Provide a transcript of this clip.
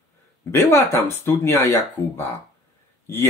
Była tam studnia Jakuba.